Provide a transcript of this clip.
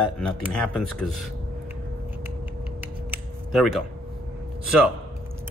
Nothing happens because there we go. So.